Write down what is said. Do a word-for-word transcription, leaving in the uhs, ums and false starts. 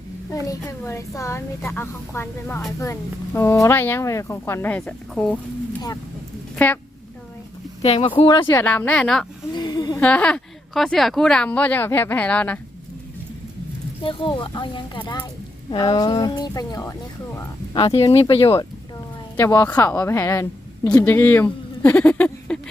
เมื่อนี้เพิ่นบ่ได้สอนมีแต่เอาของขวัญไปมอบให้เพิ่น โอ้ไรยังไปของขวัญไปให้ครู แถบ แฟบ โดย เพียงมาคู่แล้วเสือดำแน่เนาะ ข้อเสือคู่ดำบ่จังกับแฟบไปให้เรานะ ในครูเอาหยังก็ได้ เอ เอาที่ อ มันมีประโยชน์ในครูอะ เอาที่มันมีประโยชน์ โดย จะบอกเขาเอาไปให้เรากินจังอิ่ม